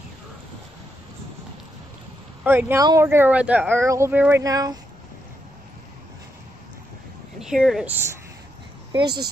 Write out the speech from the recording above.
Alright, now we're gonna ride the elevator right now. And here it is. Here's this.